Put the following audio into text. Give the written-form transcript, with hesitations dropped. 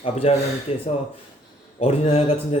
아버지 하나님께서 어린아이 같은